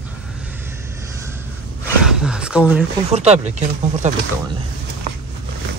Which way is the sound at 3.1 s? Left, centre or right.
Right.